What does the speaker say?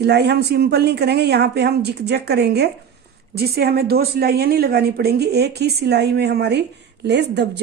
सिलाई हम सिंपल नहीं करेंगे, यहाँ पे हम जिग-जैग करेंगे, जिससे हमें दो सिलाइयां नहीं लगानी पड़ेंगी, एक ही सिलाई में हमारी लेस दब जाए।